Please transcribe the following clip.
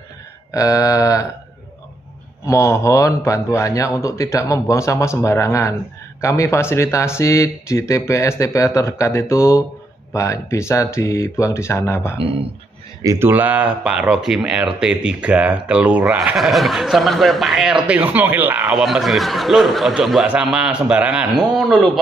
Mohon bantuannya untuk tidak membuang sampah sembarangan. Kami fasilitasi di TPS TPS terdekat itu bisa dibuang di sana, Pak. Itulah Pak Rokim RT 3 Kelurahan. Sampean koyo Pak RT ngomongin lawang pas ngene. Lur, ojo buang sampah sembarangan. Ngono lho.